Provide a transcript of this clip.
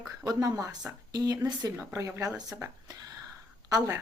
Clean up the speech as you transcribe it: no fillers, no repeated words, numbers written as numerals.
Одна маса і не сильно проявляли себе. Але